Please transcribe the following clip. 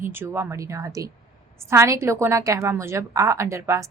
જોવા મળી ન હતી. સ્થાનિક લોકોના કહેવા મુજબ આ અંડરપાસ.